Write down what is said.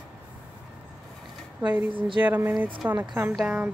Ladies and gentlemen, it's going to come down.